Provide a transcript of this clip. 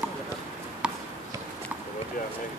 Colombia, México.